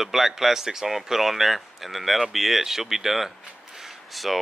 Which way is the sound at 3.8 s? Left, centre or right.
Centre.